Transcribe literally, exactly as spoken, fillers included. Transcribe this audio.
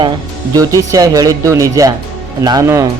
ಜ್ಯೋತಿಷ್ಯ ಹೇಳಿದ್ದು ನಿಜ. ನಾನು.